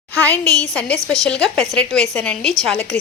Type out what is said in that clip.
Hi అండి, Sunday స్పెషల్గా పెసరట్టు వేసానండి. చాలా.